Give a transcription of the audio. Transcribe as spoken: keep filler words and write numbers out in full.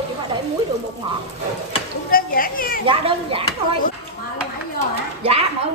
Chị phải để muối đường bột ngọt. Cũng đơn giản nha. Dạ đơn giản thôi. Mời ngoại vô hả? Dạ mời.